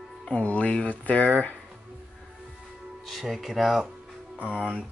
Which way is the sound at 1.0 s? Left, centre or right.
Left.